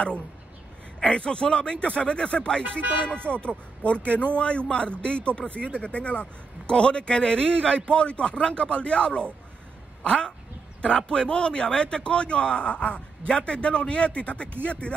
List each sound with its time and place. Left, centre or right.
1.0 s a man's voice: left
2.6 s music: right
3.1 s a man's voice: left
5.8 s speech: left
6.7 s a man's voice: left